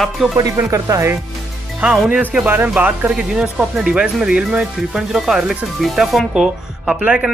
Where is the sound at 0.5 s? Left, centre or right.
Right.